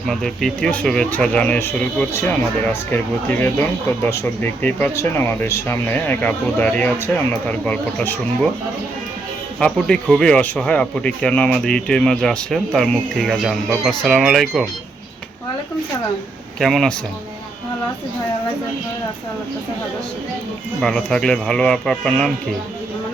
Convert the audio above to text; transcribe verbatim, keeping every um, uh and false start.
আপনাদের প্রীতি ও শুভেচ্ছা জানিয়ে শুরু করছি আমাদের আজকের প্রতিবেদন। তো দর্শক দেখতেই পাচ্ছেন আমাদের সামনে এক আপু দাঁড়িয়ে আছে, আমরা তার গল্পটা শুনবো। আপুটি খুবই অসহায়। আপুটি কেন আমাদের ইউটিউবের মাঝে আসলেন তার মুখ থেকে জানবো। আপু, আসসালামু আলাইকুম। ওয়ালাইকুম সালাম। কেমন আছেন? ভালো আছি ভাই, আল্লাহ যা ভালো আছে, আল্লাহর কাছে ভালো আছি। ভালো থাকলে ভালো। আপু, আপনার নাম কি? আমার।